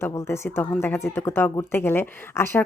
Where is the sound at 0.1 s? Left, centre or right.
Left.